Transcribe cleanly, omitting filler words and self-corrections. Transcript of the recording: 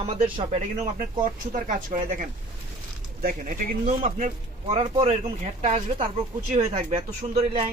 আমাদের শপে। এটা কিন্তু আপনার কট সুতার কাজ করে, দেখেন দেখেন, এটা কিন্তু আপনার পরার পর এরকম ঘেরটা আসবে, তারপর কুচি হয়ে থাকবে। এত সুন্দর এই।